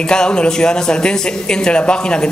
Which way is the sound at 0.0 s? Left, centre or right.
Centre.